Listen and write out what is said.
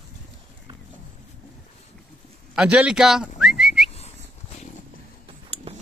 Angelica!